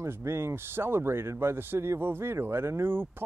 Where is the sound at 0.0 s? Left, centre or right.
Right.